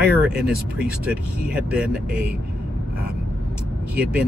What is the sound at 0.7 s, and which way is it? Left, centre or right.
Speech, centre.